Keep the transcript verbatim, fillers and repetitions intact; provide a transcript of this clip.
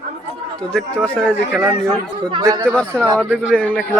তো দেখতে পাচ্ছেন এই যে খেলার নিয়ম। তো দেখতে পাচ্ছেন আমাদের গুলি খেলা।